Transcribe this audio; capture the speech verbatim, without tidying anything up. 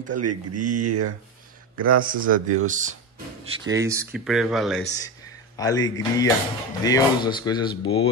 Muita alegria, graças a Deus. Acho que é isso que prevalece. Alegria, Deus, as coisas boas.